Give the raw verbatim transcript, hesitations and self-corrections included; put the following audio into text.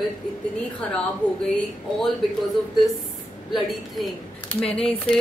इतनी ख़राब हो गई, all because of this bloody thing. मैंने इसे।